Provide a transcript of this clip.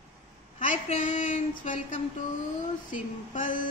Hi friends, welcome to Simple.